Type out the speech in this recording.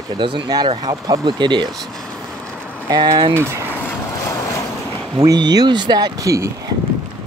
It doesn't matter how public it is. And we use that key.